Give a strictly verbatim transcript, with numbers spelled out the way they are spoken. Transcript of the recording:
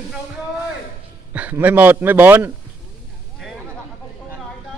mười một mười bốn.